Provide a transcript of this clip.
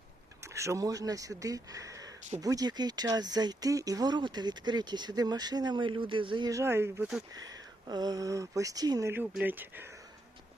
Що можна сюди у будь-який час зайти, і ворота відкриті. Сюди машинами люди заїжджають, бо тут постійно люблять.